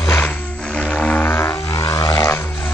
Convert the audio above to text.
(no speech)